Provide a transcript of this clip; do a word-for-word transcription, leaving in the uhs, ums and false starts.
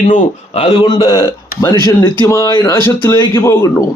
അതുകൊണ്ട് മനുഷ്യൻ നിത്യമായ നാശത്തിലേക്ക് പോകുന്നു.